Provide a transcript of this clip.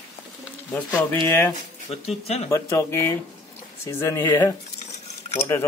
दोस्तों अभी ये बच्चों की सीजन ही है, छोटे।